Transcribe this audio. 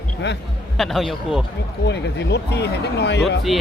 ฮะ คันเอายกคู่ ยกคู่นี่ก็สิลดฟรีให้จักหน่อย ลดฟรี